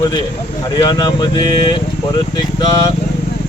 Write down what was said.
हरियाणामध्ये परत एकदा.